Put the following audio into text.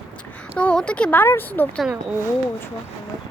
너 어떻게 말할 수도 없잖아요. 오, 좋아.